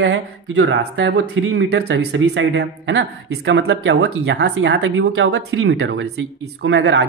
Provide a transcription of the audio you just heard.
है कि जो रास्ता है वो 3 मीटर सभी साइड है, है ना। इसका मतलब क्या हुआ कि यहाँ से यहाँ तक भी वो क्या होगा, 3 मीटर होगा। जैसे इसको मैं अगर आगे